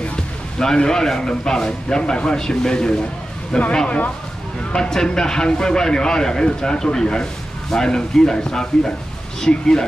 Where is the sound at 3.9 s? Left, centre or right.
Left.